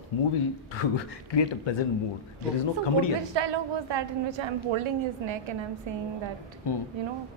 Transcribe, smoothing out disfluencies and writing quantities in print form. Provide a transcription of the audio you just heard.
Movie to create a pleasant mood. There is no comedian. So Which dialogue was that in which I'm holding his neck and I'm saying that, you know,